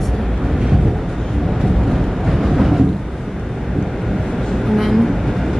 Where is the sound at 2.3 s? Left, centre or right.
Centre.